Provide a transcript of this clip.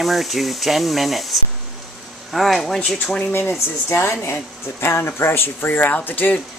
Timer to 10 minutes. Alright, once your 20 minutes is done at the pound of pressure for your altitude,